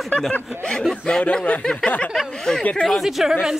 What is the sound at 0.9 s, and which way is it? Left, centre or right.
Speech, left.